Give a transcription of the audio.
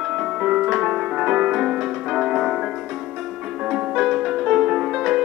(no speech)